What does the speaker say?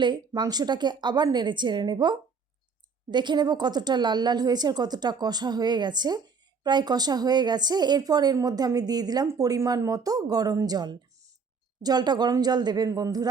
মাংসটাকে আবার নেড়ে চেড়ে নেব। দেখে নেব কতটা লাল লাল হয়েছে আর কতটা কষা হয়ে গেছে। প্রায় কষা হয়ে গেছে। এরপর এর মধ্যে আমি দিয়ে দিলাম পরিমাণ মতো গরম জল। জলটা গরম জল দেবেন বন্ধুরা।